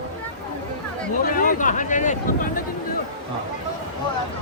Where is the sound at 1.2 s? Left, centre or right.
Left.